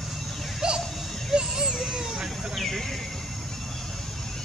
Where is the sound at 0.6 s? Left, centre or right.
Right.